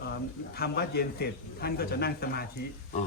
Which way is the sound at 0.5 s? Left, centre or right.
Left.